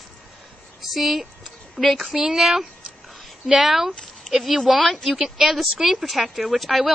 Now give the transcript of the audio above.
See, they're clean now. Now, if you want, you can add the screen protector, which I will.